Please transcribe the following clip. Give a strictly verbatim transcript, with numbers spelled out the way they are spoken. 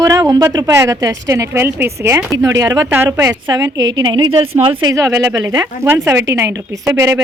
ನೂರ ಒಂಬತ್ತು ರೂಪಾಯಿ ಆಗುತ್ತೆ ಅಷ್ಟೇನೆ ಟ್ವೆಲ್ ಪೀಸ್ಗೆ. ಇದು ನೋಡಿ, ಅರವತ್ತಾರು ರೂಪಾಯಿ, seven eighty nine. ಇದ್ರಲ್ಲಿ small size available ಇದೆ, one seventy nine rupees. ಬೇರೆ.